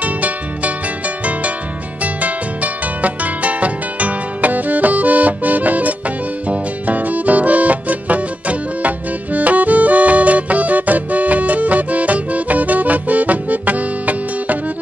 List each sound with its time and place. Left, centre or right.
0.0 s music: right
2.2 s music: right